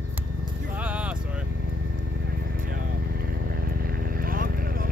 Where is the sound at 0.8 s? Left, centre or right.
Centre.